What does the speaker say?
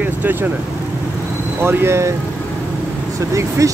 Station है और ये सिद्दीक फिश।